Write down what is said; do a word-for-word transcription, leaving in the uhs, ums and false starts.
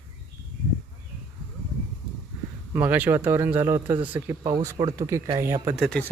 मगाशी वातावरण झालं होतं जसं की पाऊस पडतो की काय ह्या पद्धतीचं.